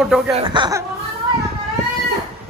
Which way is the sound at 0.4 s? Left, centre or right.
Centre.